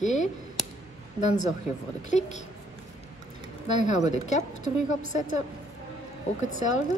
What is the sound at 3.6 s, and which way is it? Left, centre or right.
Speech, left.